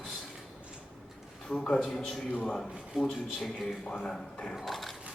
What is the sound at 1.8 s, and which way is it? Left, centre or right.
A man's voice, centre.